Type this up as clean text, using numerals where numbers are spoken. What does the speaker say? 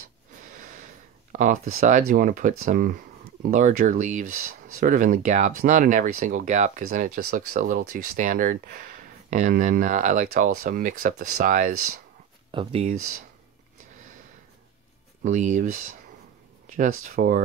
Off the sides, you want to put some larger leaves sort of in the gaps, not in every single gap because then it just looks a little too standard. And then I like to also mix up the size of these leaves just for